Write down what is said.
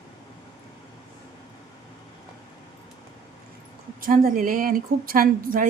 खूप छान झालेले आहे आणि खूप छान जाळी.